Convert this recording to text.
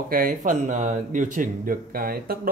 Cái phần điều chỉnh được cái tốc độ.